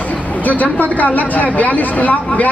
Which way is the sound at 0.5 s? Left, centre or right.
Left.